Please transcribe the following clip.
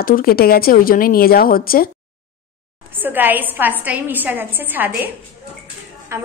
আতুর কেটে গেছে, ওই জন্যই নিয়ে যাওয়া হচ্ছে। So guys, first time Isha যাচ্ছে ছাদে।